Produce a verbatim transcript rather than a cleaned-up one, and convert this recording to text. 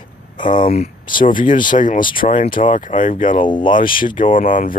Um, so if you get a second, let's try and talk. I've got a lot of shit going on.